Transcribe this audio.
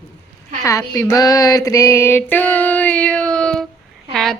Happy birthday to you. Happy.